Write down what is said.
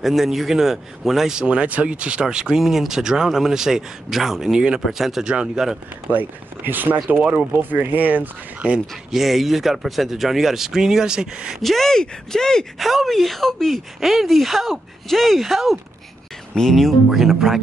And then you're gonna, when I tell you to start screaming and to drown, I'm gonna say drown, and you're gonna pretend to drown. You gotta like smack the water with both of your hands, and yeah, you just gotta pretend to drown. You gotta scream. You gotta say, Jay, Jay, help me, help me, Andy, help, Jay, help. Me and you, we're gonna practice.